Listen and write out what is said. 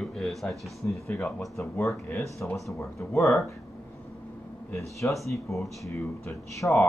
Is I just need to figure out what the work is. So what's the work? The work is just equal to the charge.